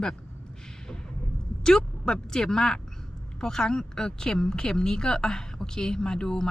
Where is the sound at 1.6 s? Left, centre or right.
Centre.